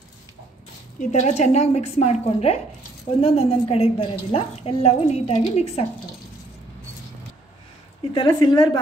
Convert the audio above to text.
ಈ ಥರ ಚೆನ್ನಾಗಿ ಮಿಕ್ಸ್ ಮಾಡಿಕೊಂಡ್ರೆ ಒಂದೊಂದು ಒಂದೊಂದು ಕಡೆಗೆ ಬರೋದಿಲ್ಲ, ಎಲ್ಲವೂ ನೀಟಾಗಿ ಮಿಕ್ಸ್ ಆಗ್ತವೆ. ಈ ಥರ ಸಿಲ್ವರ್.